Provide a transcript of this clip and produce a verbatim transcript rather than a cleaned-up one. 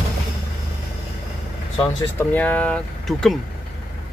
Sound sistemnya dugem.